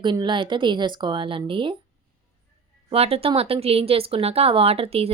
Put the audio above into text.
గిన్నెలో అయితే తీసేసుకోవాలండి. వాటర్తో మొత్తం క్లీన్ చేసుకున్నాక ఆ వాటర్ తీసే.